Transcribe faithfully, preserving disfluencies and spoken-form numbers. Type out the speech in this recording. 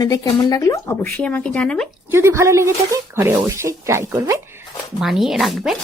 আপনাদের কেমন লাগলো অবশ্যই আমাকে জানাবেন। যদি ভালো লেগে থাকে ঘরে অবশ্যই ট্রাই করবেন, বানিয়ে রাখবেন।